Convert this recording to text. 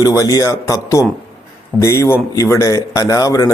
ഒരു വലിയ തത്വം ദൈവം ഇവിടെ അനാവരണം.